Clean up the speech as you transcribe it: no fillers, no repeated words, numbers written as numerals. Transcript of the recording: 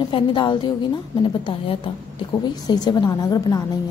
फैनी डाल दी होगी ना, मैंने बताया था। देखो भाई सही से बनाना अगर बनाना ही है।